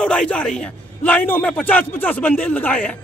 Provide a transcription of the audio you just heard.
उड़ाई जा रही हैं, लाइनों में 50-50 बंदे लगाए हैं।